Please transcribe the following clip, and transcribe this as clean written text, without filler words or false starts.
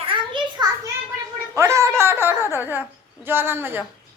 ওঠো ওঠো ওঠো ওঠো ওঠো, যাও জল আনবে যাও।